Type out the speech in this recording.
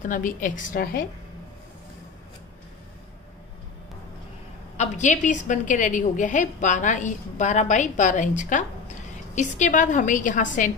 जितना भी एक्स्ट्रा है। अब ये पीस बन के रेडी हो गया है 12 बाई 12 इंच का। इसके बाद हमें यहाँ